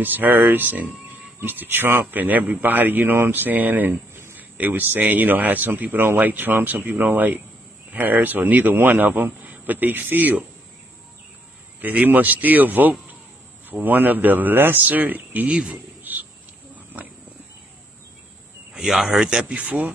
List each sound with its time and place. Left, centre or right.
0.0 s speech: right
11.8 s speech: right
15.5 s speech: centre
16.0 s cricket: right
18.8 s a man's voice: centre
19.2 s speech: centre